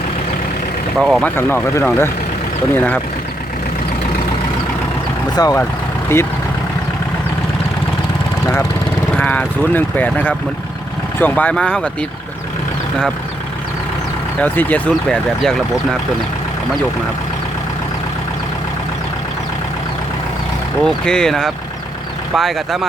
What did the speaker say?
กระเป๋าออกมาข้างนอกแล้วพี่น้องเด้อตัวนี้นะครับ เมื่อเช้ากันติด นะครับ5018นะครับมัน ช่วงบ่ายมาเขาก็ติด นะครับ LC 708แบบแยกระบบนะครับตัวนี้เอามายกนะครับ โอเคนะครับ ปลายก็สามารถ